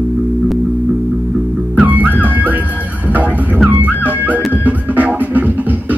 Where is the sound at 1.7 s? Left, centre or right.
Right.